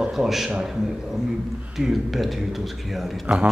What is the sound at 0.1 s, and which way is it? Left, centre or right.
Speech, centre.